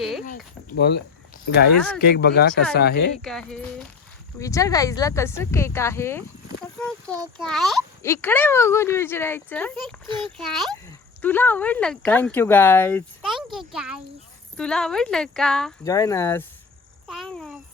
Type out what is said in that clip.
बोल guys, cake बघा कसा आहे. केक आहे. विचार गाईजला, कसं केक आहे. कसं केक आहे? इकडे बघून विचारायचं. कसं केक आहे? तुला आवडलं का? Thank you guys. Thank you guys. तुला आवडलं का? Join us. Thanks.